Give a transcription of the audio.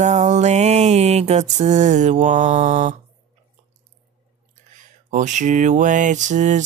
另一个自我，或许维持。